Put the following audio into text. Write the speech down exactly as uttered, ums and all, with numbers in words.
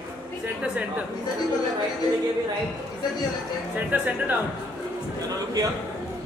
Center, center. Center, center down. Look here.